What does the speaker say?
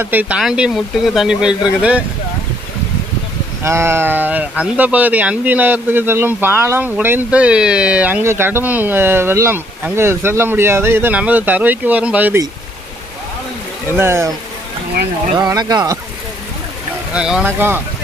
தாண்டி முட்டுக்கு தண்ணி போயிட்டு இருக்குது. அந்த பகுதி அன்பி நகரத்துக்கு செல்லும் பாலம் உடைந்து அங்கு கடும் வெள்ளம், அங்கு செல்ல முடியாது. இது நமது தருவைக்கு வரும் பகுதி. என்ன வணக்கம் வணக்கம்.